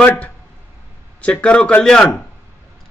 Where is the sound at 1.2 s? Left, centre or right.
Centre.